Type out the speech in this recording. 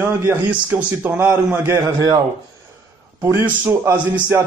Arriscam se tornar uma guerra real. Por isso, as iniciativas.